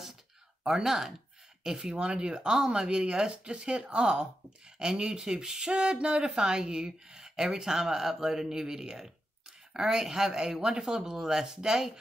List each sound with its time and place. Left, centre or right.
0.7 s speech: centre
2.0 s speech: right
5.7 s speech: right